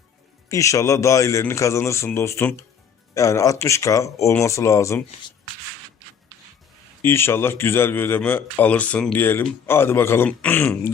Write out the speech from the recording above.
İnşallah daha iyilerini kazanırsın dostum. Yani 60K olması lazım. İnşallah güzel bir ödeme alırsın diyelim. Hadi bakalım.